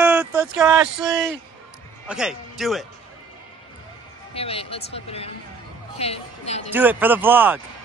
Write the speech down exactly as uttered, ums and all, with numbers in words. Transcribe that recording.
Let's go, Ashley. Okay, do it. Here, wait, let's flip it around. Okay, now do, do it for the vlog.